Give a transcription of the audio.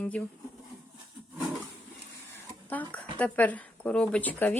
Так, тепер коробочка.